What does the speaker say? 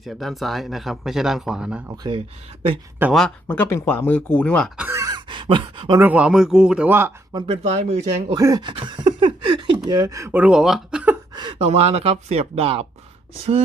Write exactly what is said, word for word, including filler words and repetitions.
เสียบด้านซ้ายนะครับ ไม่ใช่ด้านขวานะ โอเค เอ้ยแต่ว่ามันก็เป็นขวามือกูนี่หว่า มันมันเป็นขวามือกู แต่ว่ามันเป็นซ้ายมือแชงโอเค เยอะปวดหัววะ ต่อมานะครับ เสียบดาบ ซึ่ง